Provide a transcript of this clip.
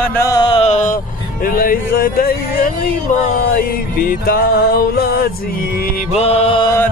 बिताउला जीवन।